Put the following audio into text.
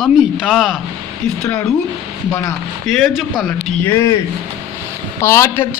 अमिता, इस तरह रूप बना। पेज पलटिए। पाठ।